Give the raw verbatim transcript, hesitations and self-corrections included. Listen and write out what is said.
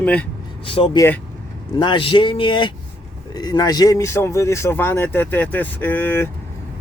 Sobie na ziemię. Na ziemi są wyrysowane te, te, te yy,